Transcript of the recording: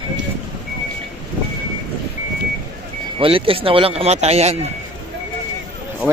Qualities na walang kamatayan.